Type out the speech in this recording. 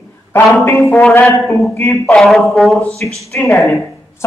Counting 4 है, 2 की power 4 16 element.